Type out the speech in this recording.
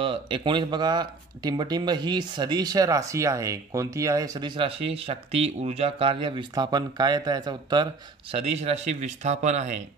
19 बघा, टिंबटिंब ही सदिश राशी आहे. कोणती आहे सदिश राशी? शक्ती, ऊर्जा, कार्य, विस्थापन. काय येतं याचं उत्तर? सदिश राशी विस्थापन आहे.